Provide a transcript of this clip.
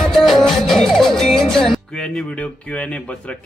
Q&A video, Q&A बस रखे।